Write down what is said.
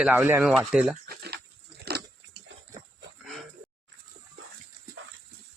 लावले आम्ही वाटेला.